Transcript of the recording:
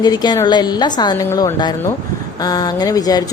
അലങ്കരിക്കാനുള്ള എല്ലാ സാധനങ്ങളും ഉണ്ടായിരുന്നു. അങ്ങനെ വിചാരിച്ചു.